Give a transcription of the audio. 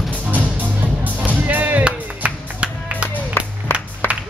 Yay!